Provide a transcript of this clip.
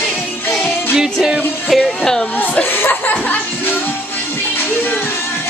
YouTube, here it comes.